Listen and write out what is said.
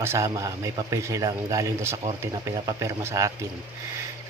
Kasama, may papel silang galing doon sa korte na pinapapirma sa akin.